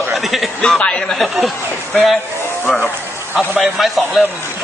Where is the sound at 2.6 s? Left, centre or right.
Centre.